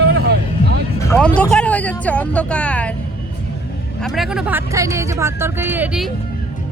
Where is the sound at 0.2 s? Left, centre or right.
Right.